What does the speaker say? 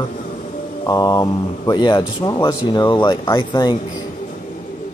But yeah, just want to let you know, like, I think